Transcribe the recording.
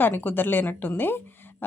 కానీ కుదరలేనట్టుంది.